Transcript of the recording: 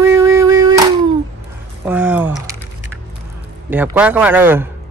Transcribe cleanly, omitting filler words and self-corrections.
Wow, đẹp quá các bạn ơi.